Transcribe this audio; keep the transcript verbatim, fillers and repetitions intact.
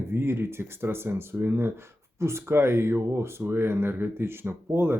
Вірить екстрасенсу і не впускає його в своє енергетичне поле.